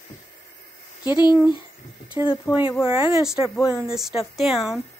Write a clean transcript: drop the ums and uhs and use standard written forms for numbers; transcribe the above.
Getting to the point where I'm going to start boiling this stuff down.